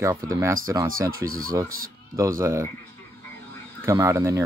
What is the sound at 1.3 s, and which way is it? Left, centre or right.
Speech, right.